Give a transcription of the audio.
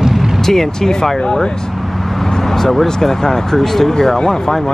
TNT fireworks. So we're just going to kind of cruise through here. I want to find one.